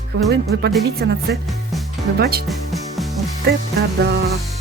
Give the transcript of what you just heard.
Хвилин, ви подивіться на це. Ви бачите? От це да!